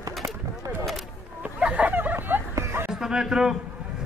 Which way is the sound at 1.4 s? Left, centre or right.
Centre.